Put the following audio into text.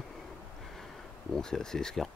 Bon, c'est assez escarpé.